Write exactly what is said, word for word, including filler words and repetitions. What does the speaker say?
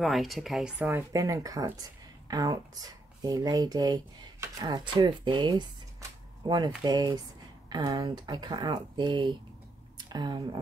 Right, okay, so I've been and cut out the lady, uh, two of these, one of these, and I cut out the um,